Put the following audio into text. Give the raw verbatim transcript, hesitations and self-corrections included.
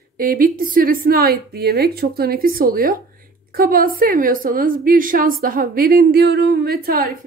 E, Bitlis yöresine ait bir yemek. Çok da nefis oluyor. Kabağı sevmiyorsanız bir şans daha verin diyorum ve tarifi.